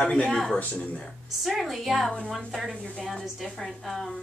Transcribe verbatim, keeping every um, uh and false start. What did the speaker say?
Having that new Yeah. person in there. Certainly, yeah, when one third of your band is different. Um,